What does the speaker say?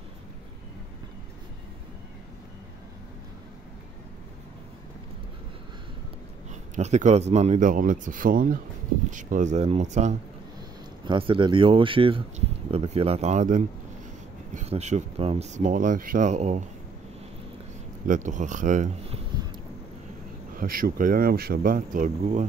הלכתי כל הזמן מדרום לצפון, יש פה איזה אין מוצא. נכנסתי לליורשיב ובקהילת עדן. לפני שוב פעם שמאלה אפשר, או לתוככי השוק. היום יום שבת, רגוע.